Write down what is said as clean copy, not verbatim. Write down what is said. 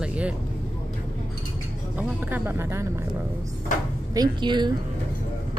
Yet. Oh, I forgot about my dynamite rolls. Thank you.